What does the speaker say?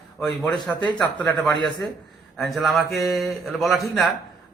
ওই মোড়ের সাথে চারতলা একটা বাড়ি আছে। ইনশাল্লাহ আমাকে বলা ঠিক না।